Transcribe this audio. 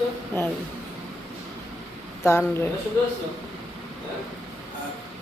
হ্যাঁ, তান রে।